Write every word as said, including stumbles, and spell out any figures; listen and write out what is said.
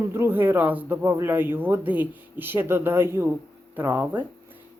Другий раз додаю води і ще додаю трави.